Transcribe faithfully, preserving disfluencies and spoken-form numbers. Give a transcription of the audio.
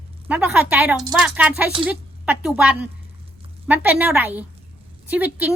มันบ่เข้าใจดอกว่าการใช้ชีวิตปัจจุบัน มันเป็นแนวไหน ชีวิตจริง